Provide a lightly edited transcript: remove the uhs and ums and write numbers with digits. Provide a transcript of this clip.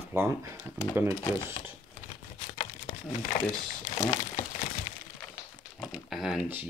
Plant. I'm going to just move this up, and